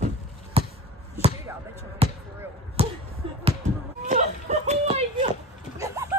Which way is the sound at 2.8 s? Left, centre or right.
Centre.